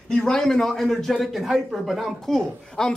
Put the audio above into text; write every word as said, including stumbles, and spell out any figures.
He rhyming all energetic and hyper, but I'm cool. I'm